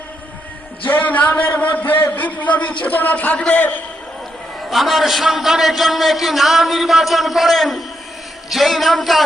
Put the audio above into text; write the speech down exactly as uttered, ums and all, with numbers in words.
যেই নামের মধ্যে বিপ্লবী চেতনা থাকবে। আমার সন্তানের জন্য একটি নাম নির্বাচন করেন, যেই নামটা।